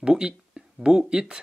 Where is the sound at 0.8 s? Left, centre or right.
Centre.